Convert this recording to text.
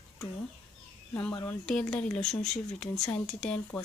2. Number 1, tell the relationship between sin theta and cos.